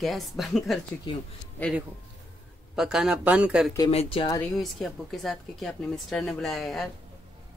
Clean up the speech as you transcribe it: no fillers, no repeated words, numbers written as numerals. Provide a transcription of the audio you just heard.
Gas बंद कर चुकी हूँ। ये देखो पकाना बंद करके मैं जा रही हूँ इसके अब्बू के साथ, क्योंकि अपने मिस्टर ने बुलाया यार।